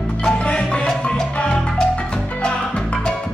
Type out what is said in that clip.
(no speech)